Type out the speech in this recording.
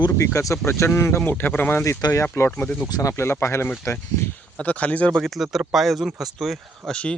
तूर पिकाचं प्रचंड मोठ्या प्रमाणात इथं या प्लॉटमध्ये नुकसान आपल्याला पाहायला मिळतं आहे. आता खाली जर बघितलं तर पाय अजून फसतोय अशी.